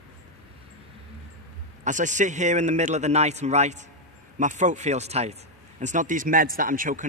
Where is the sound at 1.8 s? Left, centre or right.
Right.